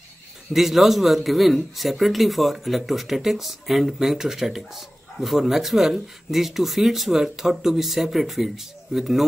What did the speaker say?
These laws were given separately for electrostatics and magnetostatics. Before Maxwell, these two fields were thought to be separate fields with no